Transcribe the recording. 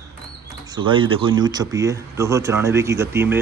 So guys देखो news छपी है, 294 की गति में।